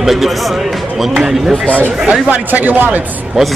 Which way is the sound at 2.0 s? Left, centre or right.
Right.